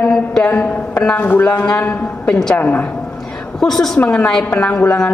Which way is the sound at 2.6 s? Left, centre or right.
Left.